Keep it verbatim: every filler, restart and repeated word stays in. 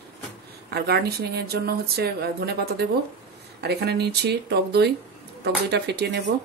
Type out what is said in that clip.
আর গার্নিশিংয়ের জন্য হচ্ছে ধনে পাতা দেবো। আর এখানে নিয়েছি টক দই, টক দইটা ফেটিয়ে নেব।